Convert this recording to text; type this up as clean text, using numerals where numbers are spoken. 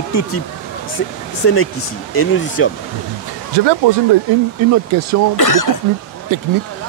Tout type. Ce n'est qu'ici. Et nous y sommes. Je vais poser une autre question beaucoup plus technique.